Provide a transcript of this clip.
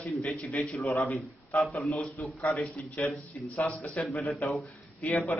Și în vecii vecilor. Amin. Tatăl nostru care ești în cer, sfințească-se numele Tău, fie.